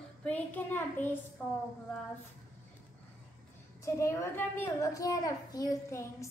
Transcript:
Breaking a baseball glove. Today we're going to be looking at a few things.